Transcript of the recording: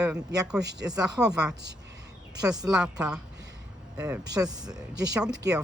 jakoś zachować przez lata, przez dziesiątki.